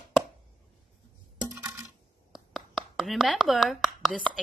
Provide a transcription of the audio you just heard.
Remember, this